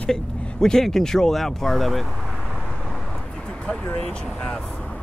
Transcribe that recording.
We can't control that part of it. If you could cut your age in half,